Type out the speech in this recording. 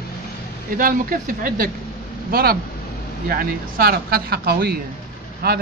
إذا المكثف عندك ضرب، يعني صارت قدحه قوية. هذا.